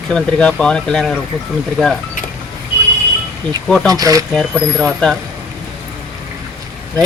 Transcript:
ముఖ్యమంత్రిగా, పవన్ కళ్యాణ్ గారు ఉప ముఖ్యమంత్రిగా ఈ కూటమి ప్రభుత్వం ఏర్పడిన తర్వాత.